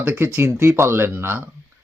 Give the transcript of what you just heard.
তাদেরকে চিনতেই পারলেন না।